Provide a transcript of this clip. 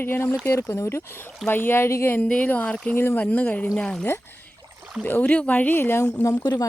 വഴിയാണ് നമ്മൾ കയറിപ്പോകുന്നത്. ഒരു വയ്യാഴിക എന്തെങ്കിലും ആർക്കെങ്കിലും വന്നു കഴിഞ്ഞാൽ ഒരു വഴിയില്ല, നമുക്കൊരു.